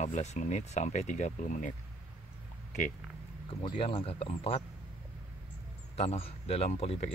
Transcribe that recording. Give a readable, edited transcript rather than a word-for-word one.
15 menit sampai 30 menit. Oke, kemudian langkah keempat, tanah dalam polybag